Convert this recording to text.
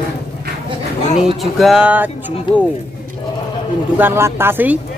Ini juga jumbo indukan laktasi.